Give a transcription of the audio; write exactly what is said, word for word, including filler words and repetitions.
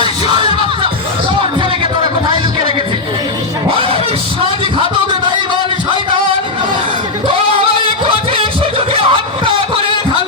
শুয়োরের বাচ্চা, তোর ছেলেকে তোরা কোথায় লুকিয়ে রেখেছিস? ওরে বিশ্বাসঘাতক বেঈমান শয়তান, তোরা আমার কচি শিশুকে হত্যা করে।